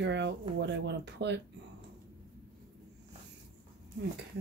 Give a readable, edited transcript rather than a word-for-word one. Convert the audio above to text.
Figure out what I want to put. Okay.